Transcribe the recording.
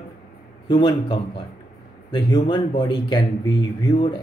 Human comfort. The human body can be viewed.